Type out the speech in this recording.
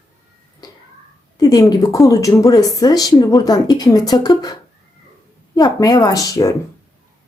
Dediğim gibi kol ucum burası. Şimdi buradan ipimi takıp yapmaya başlıyorum.